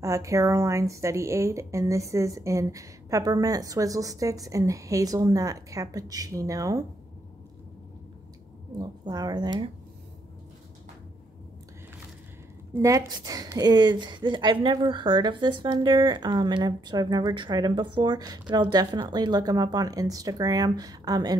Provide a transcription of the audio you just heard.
Caroline Study Aid, and this is in peppermint swizzle sticks and hazelnut cappuccino. Little flower there. Next is, I've never heard of this vendor, so I've never tried them before, but I'll definitely look them up on Instagram and